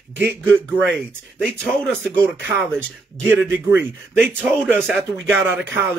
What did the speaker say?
get good grades. They told us to go to college, get a degree. They told us after we got out of college,